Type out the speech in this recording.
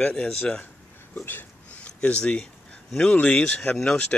Is the new leaves have no stem.